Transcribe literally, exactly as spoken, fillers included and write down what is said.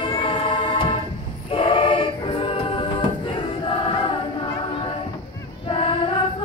Gave proof through the night that our